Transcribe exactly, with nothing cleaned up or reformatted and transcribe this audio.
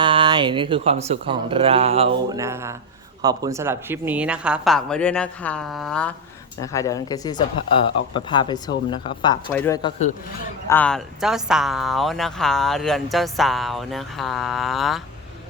นี่คือความสุขของเรานะคะ ขอบคุณสำหรับคลิปนี้นะคะ ฝากไว้ด้วยนะคะนะคะ เดี๋ยวน้องเคซี่จะพาเอ่อออกไปพาไปชมนะคะ ฝากไว้ด้วยก็คือ อ่าเจ้าสาวนะคะ เรือนเจ้าสาวนะคะ